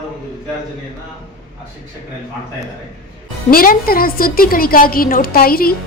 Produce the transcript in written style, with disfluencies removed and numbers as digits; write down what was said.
ಒಂದು ವಿದ್ಯಾರ್ಜನೆಯನ್ನು ಆ ಶಿಕ್ಷಕರಲ್ಲಿ ಮಾಡ್ತಾ ಇದ್ದಾರೆ. ನಿರಂತರ ಸುದ್ದಿಗಳಿಗಾಗಿ ನೋಡ್ತಾ ಇರಿ.